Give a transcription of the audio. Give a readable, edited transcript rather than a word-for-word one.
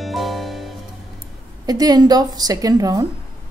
At the end of second round,